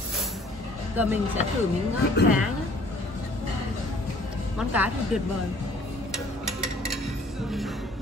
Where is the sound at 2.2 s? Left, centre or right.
Left.